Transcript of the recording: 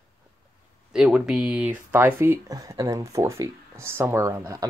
It would be 5 feet and then 4 feet, somewhere around that.